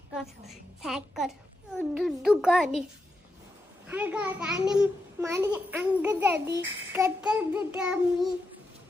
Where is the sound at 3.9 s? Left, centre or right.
Centre.